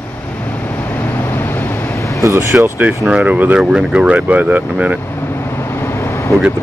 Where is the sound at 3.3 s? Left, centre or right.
Right.